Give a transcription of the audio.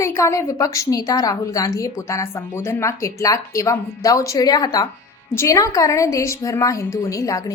ગઈકાલે વિપક્ષ નેતા રાહુલ ગાંધીએ પોતાના સંબોધનમાં કેટલાક એવા મુદ્દાઓ છેડ્યા હતા, જેના કારણે દેશભરમાં હિન્દુઓની લાગણી.